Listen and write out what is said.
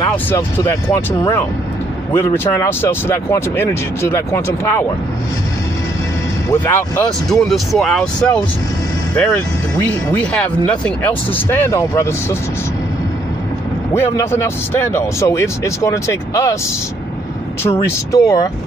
Ourselves to that quantum realm. We have to return ourselves to that quantum energy, to that quantum power. Without us doing this for ourselves, we have nothing else to stand on, brothers and sisters. We have nothing else to stand on. So it's going to take us to restore.